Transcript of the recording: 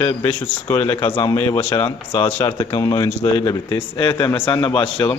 5-3 skor ile kazanmayı başaran Sağaçlar takımının oyuncularıyla birlikteyiz. Evet Emre, senle başlayalım.